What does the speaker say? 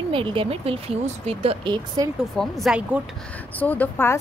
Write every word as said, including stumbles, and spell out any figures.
Male gamete will fuse with the egg cell to form zygote. So the first.